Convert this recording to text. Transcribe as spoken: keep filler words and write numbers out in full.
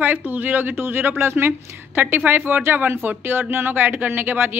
Five to zero की to zero plus में thirty five four जा वन forty और दोनों को ऐड करने के बाद ये।